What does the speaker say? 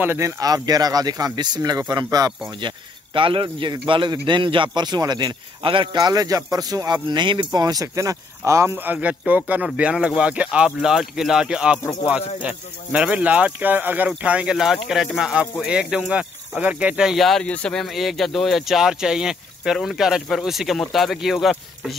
वाले दिन आप डेरा गाजी खान बिस्मिल्लाह फार्म पर आप पहुँच जाएँ। कल वाले दिन या परसों वाले दिन, अगर कल या परसों आप नहीं भी पहुंच सकते ना, आप अगर टोकन और बयाना लगवा के आप लाट के लाट आप रुकवा सकते हैं। मेरा भाई लाट का अगर उठाएंगे, लाट का रेट मैं आपको एक दूंगा। अगर कहते हैं यार यूसुफ हम एक या दो या चार चाहिए, फिर उनका रेट पर उसी के मुताबिक ही होगा।